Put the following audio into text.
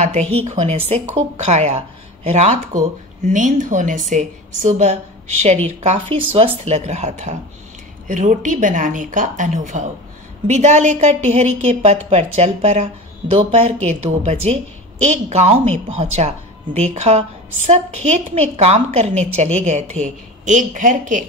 दैहिक होने से खूब खाया। रात को नींद होने से सुबह शरीर काफी स्वस्थ लग रहा था। रोटी बनाने का अनुभव। विदा लेकर टिहरी के पथ पर चल पड़ा। दोपहर के 2 बजे एक गांव में पहुंचा। देखा सब खेत में काम करने चले गए थे। एक घर के